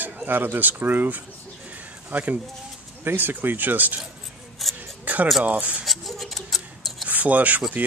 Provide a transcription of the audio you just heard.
Out of this groove, I can basically just cut it off flush with the